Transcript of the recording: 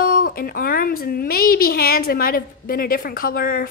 And arms and maybe hands, they might have been a different color.